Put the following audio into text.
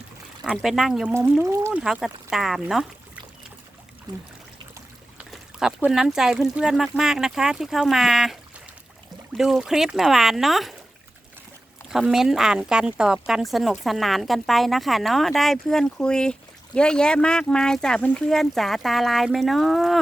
อ่านไปนั่งอยู่มุมนู้นเขาก็ตามเนาะ ขอบคุณน้ำใจเพื่อนๆมาก ๆนะคะ ที่เข้ามา ดูคลิปแม่หวานเนาะ คอมเมนต์อ่านกันตอบกันสนุกสนานกันไปนะคะเนาะได้เพื่อนคุยเยอะแยะมากมายจ้ะเพื่อนๆจ๋าตาลายไหมเนาะ